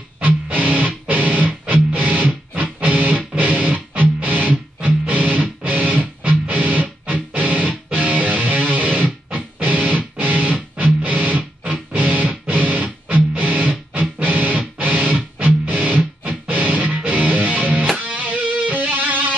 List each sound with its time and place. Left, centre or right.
0.2 s music: right